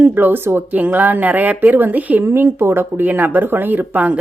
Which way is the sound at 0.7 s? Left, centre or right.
Right.